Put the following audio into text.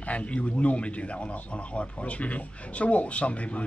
And you would normally do that on a high price reel. So what some people would